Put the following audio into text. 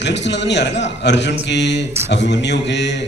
Glimpse तो नजर नहीं आ रहा ना अर्जुन के, अभिमन्यु के।